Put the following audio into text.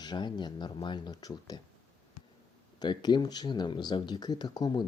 Бажання нормально чути. Таким чином, завдяки такому.